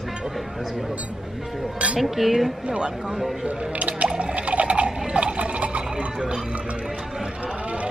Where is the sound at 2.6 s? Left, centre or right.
Right.